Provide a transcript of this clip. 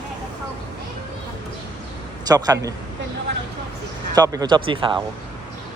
ชอบคันนี้ เป็นเพราะว่าเราชอบสีขาว ชอบเป็นคนชอบสีขาว